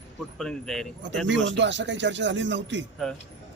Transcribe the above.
कुठपर्यंत तयारी? आता मी म्हणतो, असं काही चर्चा झाली नव्हती. हा.